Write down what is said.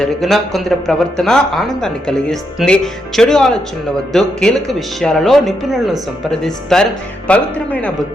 జరుగున. కొందరి ప్రవర్తన ఆనందాన్ని కలిగిస్తుంది. చెడు ఆలోచనల వద్దు. కీలక విషయాలలో నిపుణులను సంప్రదిస్తారు. పవిత్రమైన బుద్ధి.